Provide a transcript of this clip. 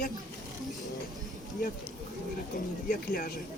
Як вже кому, як ляже.